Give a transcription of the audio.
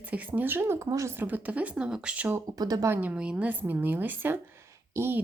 Цих сніжинок можу зробити висновок, що уподобання мої не змінилися, і